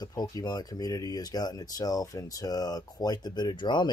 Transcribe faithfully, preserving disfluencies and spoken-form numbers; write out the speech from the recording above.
The Pokemon community has gotten itself into quite the bit of drama.